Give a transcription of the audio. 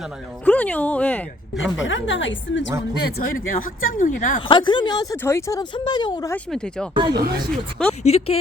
그럼요. 예. 근데 베란다가 있으면 좋은데 저희는 그냥 확장형이라. 아, 그러면 저희처럼 선반형으로 하시면 되죠. 아, 이런 식으로. 어? 이렇게.